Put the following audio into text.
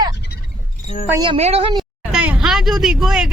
અહીંયા મેળો હે ને ત્યાં હા જુદી ગોએ.